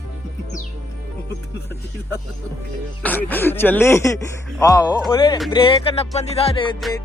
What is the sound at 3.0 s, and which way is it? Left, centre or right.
Speech, centre.